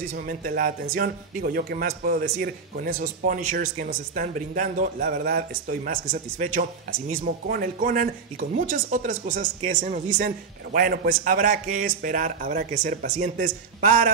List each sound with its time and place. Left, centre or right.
0.3 s speech: right